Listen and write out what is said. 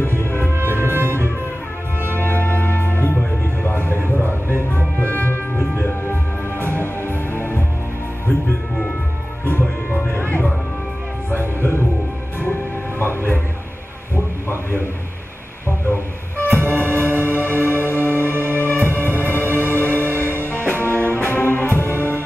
Trình lễ vĩnh biệt. Kính mời vị trưởng đoàn, đại biểu đoàn lên thắp tuần hương vĩnh biệt. Vĩnh biệt cụ, kính mời toàn thể quý đoàn dành tới cụ phút mặc niệm. Phút mặc niệm bắt đầu.